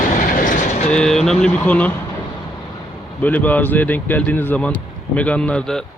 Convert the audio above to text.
Önemli bir konu. Böyle bir arızaya denk geldiğiniz zaman Megane'larda.